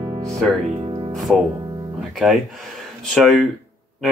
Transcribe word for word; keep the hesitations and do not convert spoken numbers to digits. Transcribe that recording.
three, four. Okay, so